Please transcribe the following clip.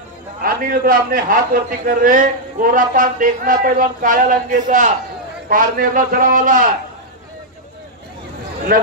अनिल ब्राह्मणे हात वरती कर रे. गोरापान देखना पैलवान काळ्या लंगेचा पारनेरला सरावाला.